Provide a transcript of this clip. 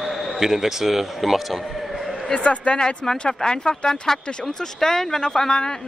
wir den Wechsel gemacht haben. Ist das denn als Mannschaft einfach, dann taktisch umzustellen, wenn auf einmal ein